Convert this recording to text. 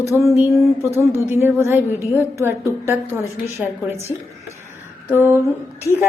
প্রথম দুদিনের বোধহয় ভিডিও একটু আর টুকটাক তোমাদের সঙ্গে শেয়ার করেছি। তো ঠিক।